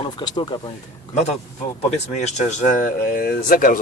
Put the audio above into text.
Nówka sztuka, panie Tomku. No to powiedzmy jeszcze, że zegar.